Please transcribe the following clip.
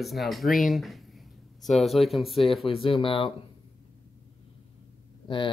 Is now green. So as we can see, if we zoom out,